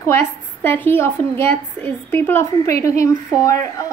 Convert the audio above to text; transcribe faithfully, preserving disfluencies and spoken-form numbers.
Requests that he often gets is people often pray to him for.